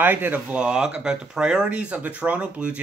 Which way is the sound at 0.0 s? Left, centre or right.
Right.